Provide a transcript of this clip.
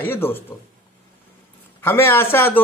चाहिए। दोस्तों, हमें आशा है।